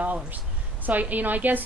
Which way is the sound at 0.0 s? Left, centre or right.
Right.